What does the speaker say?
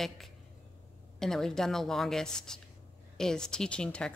And that we've done the longest is teaching text.